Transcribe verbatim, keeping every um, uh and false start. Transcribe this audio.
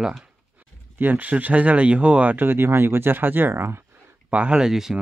了。电池拆下来以后啊，这个地方有个接插件啊，拔下来就行。